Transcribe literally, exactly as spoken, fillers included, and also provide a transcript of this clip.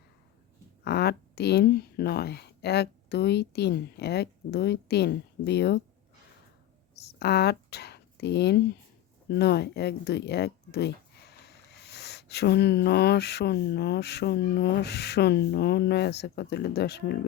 আট তিন নয়, এক দুই তিন, এক দুই তিন বিয়োগ আট তিন নয়, এক দুই এক দুই, শূন্য শূন্য শূন্য শূন্য, নয় আছে কত হলে দশ মিলবে।